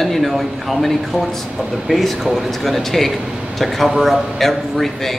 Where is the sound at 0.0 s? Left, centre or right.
Centre.